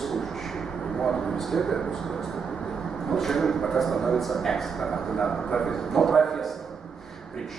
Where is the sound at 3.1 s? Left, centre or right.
Centre.